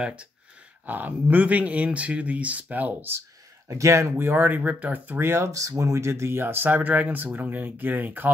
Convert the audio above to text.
Moving into the spells. Again, we already ripped our 3 ofs when we did the Cyber Dragon, so we don't get any cost.